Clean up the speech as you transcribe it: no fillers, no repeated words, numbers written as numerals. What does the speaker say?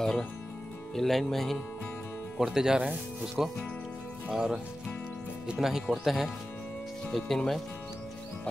और ये लाइन में ही कोड़ते जा रहे हैं उसको, और इतना ही कोड़ते हैं एक दिन में।